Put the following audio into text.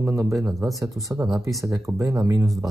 Lomeno b na 20 sa dá napísať ako b na minus 20.